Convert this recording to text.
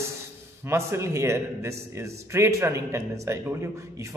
Muscle here, this is straight running tendons. I told you, if